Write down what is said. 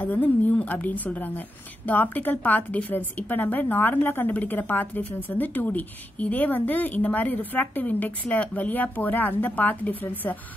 அது வந்து மியூ அப்படின்னு சொல்றாங்க. இந்த ஆப்டிக்கல் பாத் டிஃபரன்ஸ், இப்போ நம்ம நார்மலாக கண்டுபிடிக்கிற பாத் டிஃபரன்ஸ் வந்து 2D. இதே வந்து இந்த மாதிரி ரிஃப்ராக்டிவ் இண்டெக்ஸ்ல வழியா போற அந்த பாத் டிஃபரன்ஸ்.